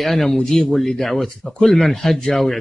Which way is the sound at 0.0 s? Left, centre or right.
Centre.